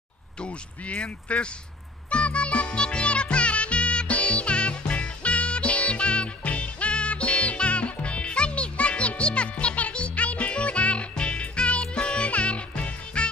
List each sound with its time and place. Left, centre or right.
0.4 s speech: left
2.0 s music: left